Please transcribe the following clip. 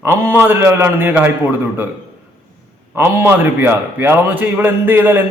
അമ്മാതിരി ലെവലാണ് നീയൊക്കെ ഹൈപ്പ് കൊടുത്തു വിട്ടത്. അമ്മാതിരി PR എന്ന് വെച്ചാൽ ഇവളെന്ത് ചെയ്താലും.